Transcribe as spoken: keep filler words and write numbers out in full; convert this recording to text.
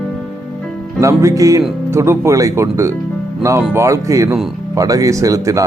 நம்பிக்கையின் துடுப்புகளை கொண்டு நாம் வாழ்க்கை எனும் படகை செலுத்தினால்.